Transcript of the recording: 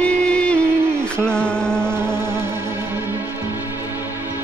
בכלל.